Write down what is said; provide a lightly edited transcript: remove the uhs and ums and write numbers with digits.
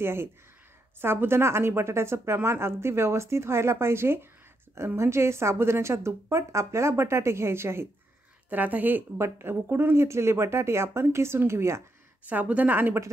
आहेत. साबुदाणा आणि बटाट्याचं प्रमाण अगदी व्यवस्थित व्हायला पाहिजे, म्हणजे साबुदाण्याच्या दुप्पट आपल्याला बटाटे घ्यायचे आहेत. तर आता हे उकडून घेतलेले बटाटे आपण किसून घेऊया. साबुदाणा आणि बटाटे.